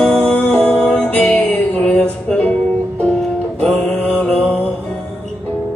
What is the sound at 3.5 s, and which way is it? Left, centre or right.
Mantra, centre.